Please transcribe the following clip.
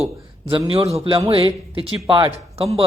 जमिनीवर झोपल्यामुळे त्याची पाठ, कंबर.